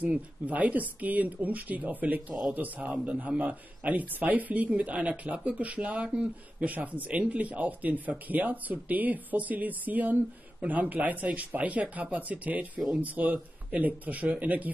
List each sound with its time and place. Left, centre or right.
0.0 s speech: right